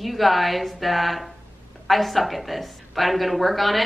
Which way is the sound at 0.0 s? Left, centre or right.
Centre.